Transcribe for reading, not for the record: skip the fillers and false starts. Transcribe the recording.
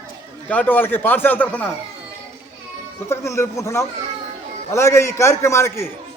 కాబట్టి వాళ్ళకి పాఠశాల తరఫున కృతజ్ఞతలు తెలుపుకుంటున్నాం. అలాగే ఈ కార్యక్రమానికి